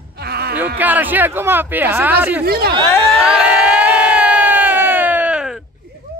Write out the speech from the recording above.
E o cara chega com uma Ferrari. Aê!